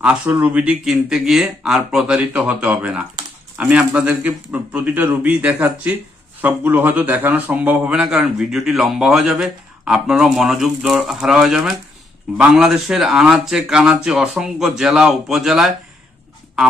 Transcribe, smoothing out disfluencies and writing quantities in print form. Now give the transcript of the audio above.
আসল রুবিটি কিনতে গিয়ে আর প্রতারিত হতে হবে না। আমি আপনাদেরকে প্রতিটা রুবি দেখাচ্ছি, সবগুলো হয়তো দেখানো সম্ভব হবে না, কারণ ভিডিওটি লম্বা হয়ে যাবে, আপনারাও মনোযোগ হারা হয়ে যাবেন। বাংলাদেশের আনাচে কানাচে অসংখ্য জেলা উপজেলায়।